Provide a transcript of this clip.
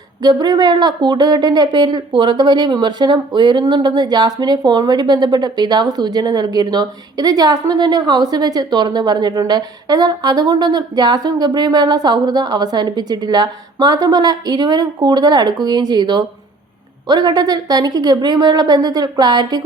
ഗബ്രിയുമായുള്ള കൂട്ടുകെട്ടിന്റെ പേരിൽ പുറത്ത് വലിയ വിമർശനം ഉയരുന്നുണ്ടെന്ന് ജാസ്മിനെ ഫോൺ വഴി ബന്ധപ്പെട്ട് പിതാവ് സൂചന നൽകിയിരുന്നു. ഇത് ജാസ്മിൻ തന്നെ ഹൗസിൽ വെച്ച് തുറന്നു പറഞ്ഞിട്ടുണ്ട്. എന്നാൽ അതുകൊണ്ടൊന്നും ജാസ്മിൻ ഗബ്രിയുമായുള്ള സൗഹൃദം അവസാനിപ്പിച്ചിട്ടില്ല. മാത്രമല്ല, ഇരുവരും കൂടുതൽ അടുക്കുകയും ചെയ്തു. ഒരു ഘട്ടത്തിൽ തനിക്ക് ഗബ്രിയുമായുള്ള ബന്ധത്തിൽ ക്ലാരിറ്റി.